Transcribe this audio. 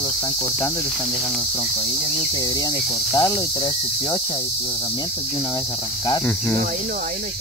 Lo están cortando y le están dejando los troncos ahí. Yo digo que deberían de cortarlo y traer su piocha y sus herramientas de una vez arrancar. No, ahí no hay.